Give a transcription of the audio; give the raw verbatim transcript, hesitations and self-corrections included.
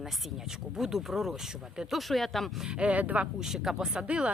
Насіннячко, буду пророщувати. То, що я там е, два кущика посадила.